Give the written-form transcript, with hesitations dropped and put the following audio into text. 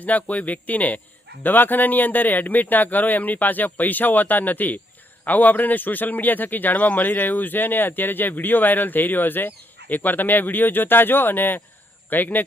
કોઈ વ્યક્તિને દવાખાનાની અંદર એડમિટ ના કરો, એમની પાસે પૈસા હોતા નથી. આવું આપણને સોશિયલ મીડિયા થકી જાણવા મળી રહ્યું છે. અને અત્યારે જે વિડીયો વાયરલ થઈ રહ્યો છે, એકવાર તમે આ વિડીયો જોતા જો અને કંઈક ને.